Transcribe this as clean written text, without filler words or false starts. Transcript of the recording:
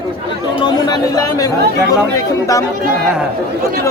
একটু নমুনা নিলাম এবং কি গরুর এখন দাম। হ্যাঁ।